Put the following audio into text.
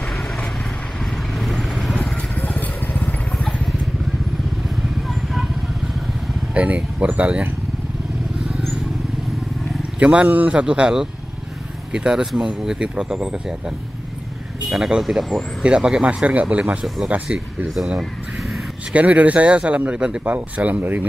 Ini portalnya. Cuman satu hal, kita harus mengikuti protokol kesehatan. Karena kalau tidak pakai masker nggak boleh masuk lokasi gitu teman-teman. Sekian video dari saya, salam dari Pantipal, salam dari.